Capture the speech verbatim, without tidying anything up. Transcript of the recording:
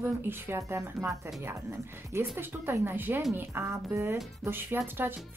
I światem materialnym. Jesteś tutaj na ziemi, aby doświadczać